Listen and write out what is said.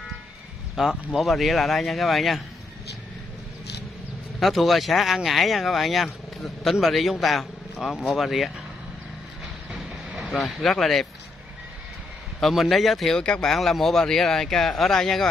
Đó, mộ Bà Rịa là đây nha các bạn nha. Nó thuộc xã An Ngãi nha các bạn nha, tỉnh Bà Rịa Vũng Tàu. Đó, mộ Bà Rịa. Rồi, rất là đẹp. Rồi mình đã giới thiệu các bạn là mộ Bà Rịa là ở đây nha các bạn.